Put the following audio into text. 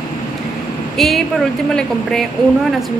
Y por último le compré uno en azul.